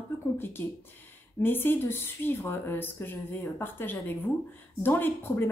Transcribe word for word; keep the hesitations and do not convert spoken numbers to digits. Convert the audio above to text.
Peu compliqué, mais essayez de suivre euh, ce que je vais partager avec vous dans les problématiques.